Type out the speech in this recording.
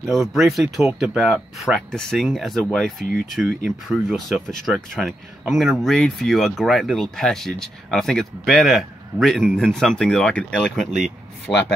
Now, we've briefly talked about practicing as a way for you to improve yourself at strength training. I'm going to read for you a great little passage, and I think it's better written than something that I could eloquently flap